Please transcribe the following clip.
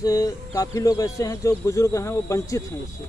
काफ़ी लोग ऐसे हैं जो बुजुर्ग हैं, वो वंचित हैं इससे।